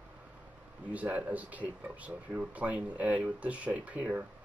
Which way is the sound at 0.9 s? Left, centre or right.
Centre.